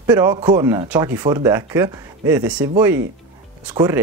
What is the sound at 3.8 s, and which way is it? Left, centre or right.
Speech, centre.